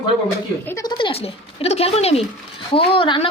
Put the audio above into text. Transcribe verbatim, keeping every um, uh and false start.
এইটা কোথা থেকে আসলে? এটা তো খেয়াল করিনি আমি। ও রান্না।